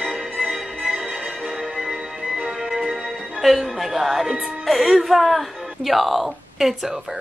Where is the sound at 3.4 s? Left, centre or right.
Centre.